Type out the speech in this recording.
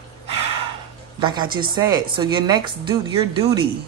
Like I just said, so your next duty, your duty.